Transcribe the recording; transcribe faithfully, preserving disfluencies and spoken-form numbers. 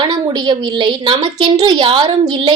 முடியவில்லை. நமக்கென்று யாரும் இல்லை.